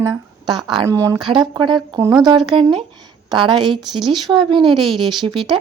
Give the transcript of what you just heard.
না। তা আর মন খারাপ করার কোনো দরকার নেই। তারা এই চিলি সোয়াবিনের এই রেসিপিটা।